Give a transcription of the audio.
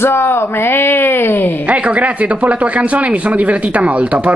Ecco, grazie, dopo la tua canzone mi sono divertita molto.